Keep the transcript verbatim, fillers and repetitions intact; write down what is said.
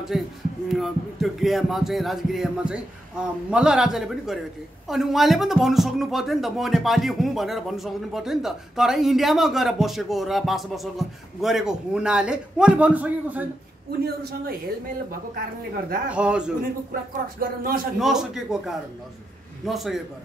चाहिँ त्यो गृहमा चाहिँ राजगृहमा चाहिँ मल्ल राजाले पनि गरेको थिए। अनि उहाँले पनि त भन्नु सक्नु पर्थ्यो नि त, म नेपाली हुँ भनेर भन्नु सक्नु पर्थ्यो नि त। तर इन्डियामा गएर बसेको र बासबस गरेको हुनाले उहाँले भन्नु सकेको छैन। उनीहरूसँग हेलमेल भएको कारणले गर्दा हजुर उनीहरूको कुरा क्रस गर्न नसकेको नसकेको कारण, हजुर नसकेको कारण।